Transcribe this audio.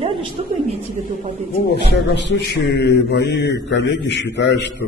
Что вы имеете в виду под этим? Ну, во всяком случае, мои коллеги считают, что